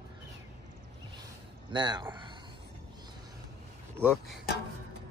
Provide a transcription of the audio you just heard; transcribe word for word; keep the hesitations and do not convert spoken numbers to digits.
Now, look.